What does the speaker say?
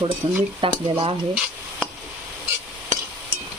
थोडंसं मीठ टाकलेलं आहे.